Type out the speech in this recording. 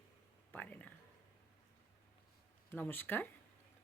পারে না। নমস্কার।